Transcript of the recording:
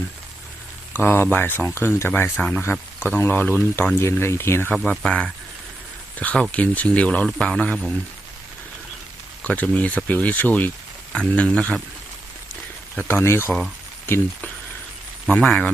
ก็บ่าย 2:30จะบ่าย 3นะครับ ก็ต้องรอลุ้นตอนเย็นกันอีกทีนะครับ ว่าปลา จะเข้ากินชิงเดียวเราหรือเปล่านะครับผม ก็จะมีสปิวทิชชู่อีกอันหนึ่งนะครับ แต่ตอนนี้ขอกิน มาม่าก่อน